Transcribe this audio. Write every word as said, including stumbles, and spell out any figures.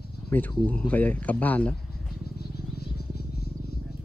ไม่ถูกสงสัยจะกลับบ้านแล้ว